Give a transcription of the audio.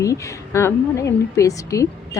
মানে এমনি পেস্ট্রি।